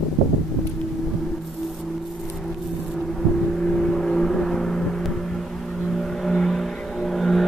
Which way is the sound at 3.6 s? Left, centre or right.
Centre.